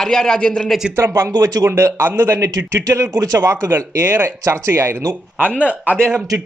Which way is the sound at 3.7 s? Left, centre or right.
Right.